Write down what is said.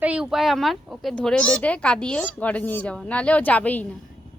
একটাই উপায় আমার, ওকে ধরে বেঁধে কাঁদিয়ে ঘরে নিয়ে যাওয়া, নাহলে ও যাবেই না।